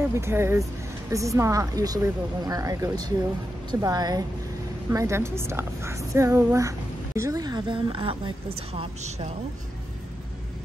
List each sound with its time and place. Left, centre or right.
0.1 s a woman's voice: centre